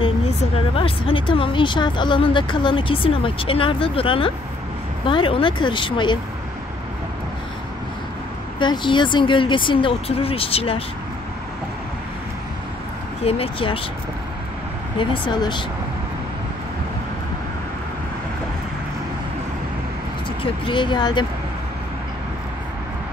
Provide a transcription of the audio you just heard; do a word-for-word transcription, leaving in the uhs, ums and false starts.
Ne zararı varsa, hani tamam inşaat alanında kalanı kesin ama kenarda durana bari ona karışmayın. Belki yazın gölgesinde oturur işçiler. Yemek yer. Nefes alır. İşte köprüye geldim.